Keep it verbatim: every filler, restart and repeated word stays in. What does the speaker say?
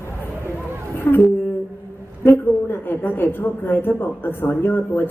คือ แม่ครูน่ะแอบรักแอบชอบใคร ถ้าบอกอักษรย่อตัว